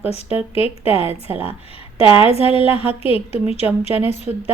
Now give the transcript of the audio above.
Custard cake तयार झाला. तयार झालेला हा केक तुम्ही चमच्याने सुद्धा.